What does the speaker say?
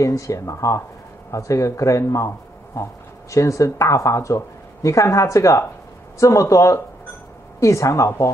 癫痫嘛哈，啊，这个 Grand Mal 哦，全身大发作。你看他这个这么多异常脑波。